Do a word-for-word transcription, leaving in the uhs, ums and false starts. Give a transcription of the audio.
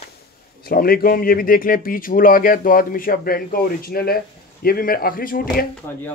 अस्सलाम वालेकुम। ये भी देख लें, पीच वूल आ गया, दुआ मिशा ब्रांड का ओरिजिनल है। ये भी मेरा आखिरी सूट ही है। हाँ जी।